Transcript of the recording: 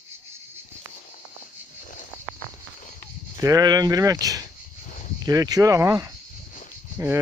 Değerlendirmek gerekiyor ama.